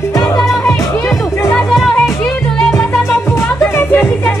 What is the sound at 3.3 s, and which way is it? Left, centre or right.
Music, left.